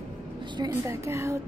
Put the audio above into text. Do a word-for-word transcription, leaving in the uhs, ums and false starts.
Straighten back out.